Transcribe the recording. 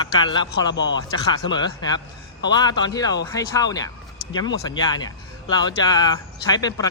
กันและพรบจะขาดเสมอนะครับ เพราะว่าตอนที่เราให้เช่าเนี่ยยังไม่หมดสัญญาเนี่ยเราจะใช้เป็นประ